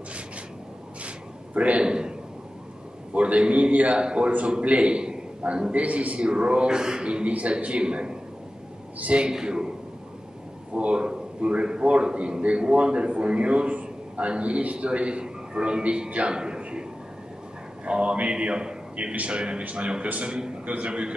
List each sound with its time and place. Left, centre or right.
1.0 s a sound: right
1.9 s a man's voice: right
3.2 s a man's voice: right
9.3 s a man's voice: centre
10.7 s a man's voice: right
17.8 s a man's voice: right
20.2 s a man's voice: right
20.6 s a man's voice: right